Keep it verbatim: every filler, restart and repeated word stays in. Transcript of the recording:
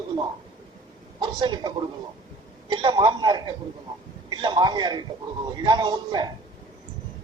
கொடுக்கணும்? புருஷன்கிட்ட கொடுக்கணும், இல்ல மாமனார்கிட்ட கொடுக்கணும், இல்ல மாமியார்கிட்ட கொடுக்கணும். இதான உண்மை.